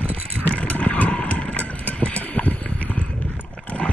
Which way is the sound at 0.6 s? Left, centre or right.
Left.